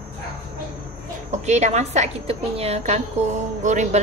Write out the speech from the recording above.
Okey, dah masak kita punya kangkung goreng.